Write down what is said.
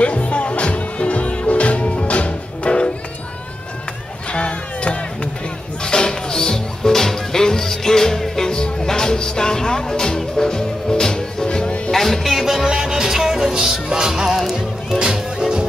This here is not a style, and even Lana Turner smile.